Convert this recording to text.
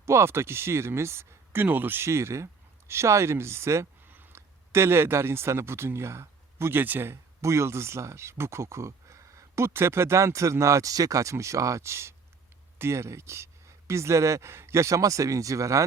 Bu haftaki şiirimiz Gün Olur şiiri. Şairimiz ise deli eder insanı bu dünya, bu gece, bu yıldızlar, bu koku, bu tepeden tırnağa çiçek açmış ağaç diyerek bizlere yaşama sevinci veren.